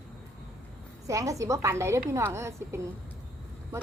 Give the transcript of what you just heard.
แสงก็สิบ่ปานใดเด้อพี่น้องเออสิเป็น